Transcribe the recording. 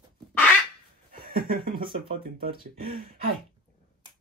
Nu se poate întoarce. Hai!